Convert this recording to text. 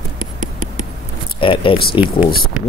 At x equals